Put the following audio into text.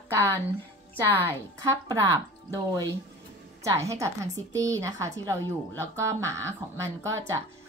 การจ่ายค่าปรับโดย จ่ายให้กับทาง city นะคะที่เราอยู่ แล้วก็หมาของมันก็จะ